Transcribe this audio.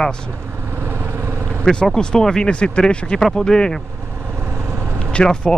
O pessoal costuma vir nesse trecho aqui para poder tirar foto.